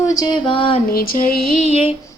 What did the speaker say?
પૂજવાને જઈએ.